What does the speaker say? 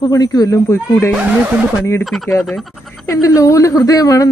പണിക്ക് വല്ലതും പോയിക്കൂടെ? എന്നെ കൊണ്ട് പണിയെടുപ്പിക്കാതെ. എന്റെ ലോല ഹൃദയമാണ്.